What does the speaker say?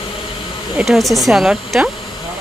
এটা হচ্ছে স্যালাডটা।